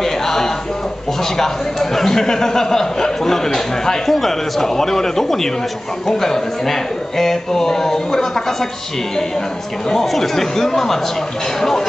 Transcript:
お箸が。こんなわけですね、はい。今回あれですか、我々はどこにいるんでしょうか。今回はですね、これは高崎市なんですけれども、そうですね。群馬町の